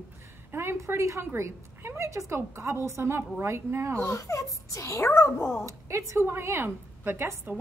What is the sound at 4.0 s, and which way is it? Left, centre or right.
A child's voice, left.